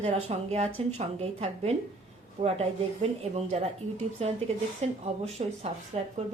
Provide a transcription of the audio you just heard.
যারা সঙ্গে আছেন সঙ্গেই থাকবেন, পুরাটাই দেখবেন এবং যারা ইউটিউব চ্যানেল থেকে দেখছেন অবশ্যই সাবস্ক্রাইব করবেন।